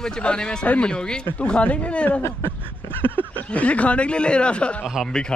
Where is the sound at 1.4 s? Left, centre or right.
Left.